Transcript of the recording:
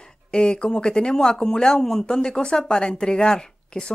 Como que tenemos acumulado un montón de cosas para entregar, que son